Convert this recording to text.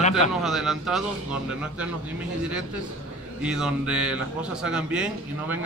No estén los adelantados, donde no estén los dimes y diretes y donde las cosas se hagan bien y no vengan.